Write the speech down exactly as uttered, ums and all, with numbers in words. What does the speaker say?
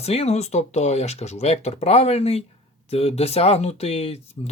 Інгус, тобто, я ж кажу, вектор правильний, досягнутий.